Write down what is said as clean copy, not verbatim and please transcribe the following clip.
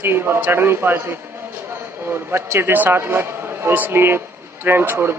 थी और चढ़ नहीं पाए थे और बच्चे थे साथ में, तो इसलिए ट्रेन छोड़।